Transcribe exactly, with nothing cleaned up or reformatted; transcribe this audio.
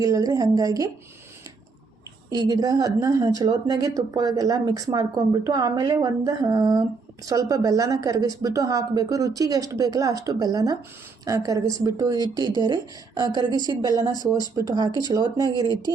ಇಲ್ಲಲ್ರಿ, ಹಾಗಾಗಿ ಈಗಿದ್ರ ಅದನ್ನ ಚಲೋತ್ನಾಗೆ ತುಪ್ಪೊಳಗೆಲ್ಲ ಮಿಕ್ಸ್ ಮಾಡ್ಕೊಂಡ್ಬಿಟ್ಟು ಆಮೇಲೆ ಒಂದು ಸ್ವಲ್ಪ ಬೆಲ್ಲನ ಕರಗಿಸ್ಬಿಟ್ಟು ಹಾಕಬೇಕು. ರುಚಿಗೆ ಎಷ್ಟು ಬೇಕಲ್ಲ ಅಷ್ಟು ಬೆಲ್ಲನ ಕರಗಿಸ್ಬಿಟ್ಟು ಇಟ್ಟಿದ್ದೆ ರೀ. ಕರಗಿಸಿದ ಬೆಲ್ಲನ ಸೋಸ್ಬಿಟ್ಟು ಹಾಕಿ ಚಲೋತ್ನಾಗ ಈ ರೀತಿ.